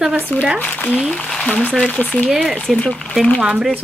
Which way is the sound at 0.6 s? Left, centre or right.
Left.